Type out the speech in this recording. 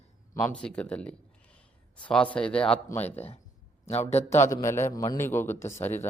ಮಾಂಸಿಕದಲ್ಲಿ ಶ್ವಾಸ ಇದೆ, ಆತ್ಮ ಇದೆ. ನಾವು ಡೆತ್ ಆದ ಮೇಲೆ ಮಣ್ಣಿಗೆ ಹೋಗುತ್ತೆ ಶರೀರ.